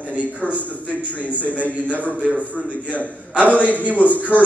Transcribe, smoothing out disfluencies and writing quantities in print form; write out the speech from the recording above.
And he cursed the fig tree and said, "May you never bear fruit again." I believe he was cursed.